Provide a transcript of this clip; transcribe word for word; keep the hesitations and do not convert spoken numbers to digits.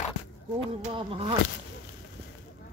Kurwa mać!